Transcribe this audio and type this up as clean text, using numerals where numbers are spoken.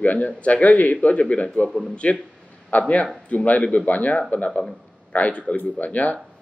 Saya kira ya itu aja beda, 26 seat, artinya jumlahnya lebih banyak, pendapatan KAI juga lebih banyak.